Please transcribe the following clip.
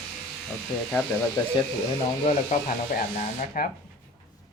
โอเคครับ เดี๋ยวเราจะเช็ดหูให้น้องด้วยแล้วก็พาน้องไปอาบน้ำนะครับ